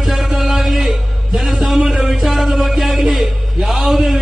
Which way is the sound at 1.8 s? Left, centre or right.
Centre.